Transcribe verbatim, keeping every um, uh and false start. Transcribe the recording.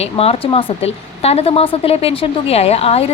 March മാസത്തിൽ തനത് മാസത്തിലെ പെൻഷൻ തുകയായ ആയിരത്തി.